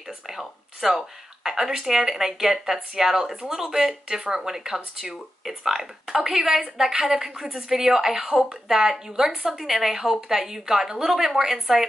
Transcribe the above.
This my home. So I understand and I get that Seattle is a little bit different when it comes to its vibe. Okay, you guys, that kind of concludes this video. I hope that you learned something and I hope that you've gotten a little bit more insight.